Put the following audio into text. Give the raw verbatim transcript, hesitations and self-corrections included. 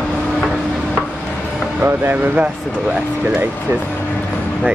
Well, they're reversible escalators. Like